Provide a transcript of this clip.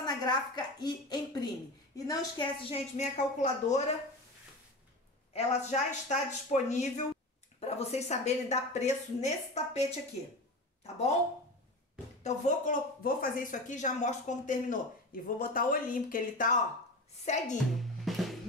Na gráfica e imprime. E não esquece, gente, minha calculadora, ela já está disponível para vocês saberem dar preço nesse tapete aqui, tá bom? Então, vou fazer isso aqui e já mostro como terminou. E vou botar o olhinho, porque ele tá, ó, ceguinho.